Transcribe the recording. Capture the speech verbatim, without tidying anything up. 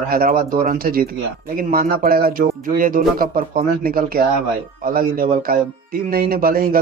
हैदराबाद दो रन से जीत गया। लेकिन मानना पड़ेगा जो जो ये दोनों का परफॉर्मेंस निकल के आया भाई, अलग ही लेवल का है। टीम ने इन्हें भले ही।